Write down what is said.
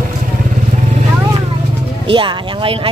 Iya, yang lain.